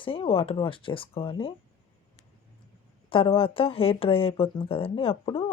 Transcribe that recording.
Water wash చేసుకోవాలి. తర్వాత hair dry అయిపోతుంది కదండి, అప్పుడు.